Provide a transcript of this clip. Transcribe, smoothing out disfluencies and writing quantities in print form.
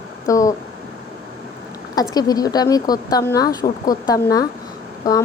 তো আজকে ভিডিওটা আমি করতাম না, শ্যুট করতাম না। তো।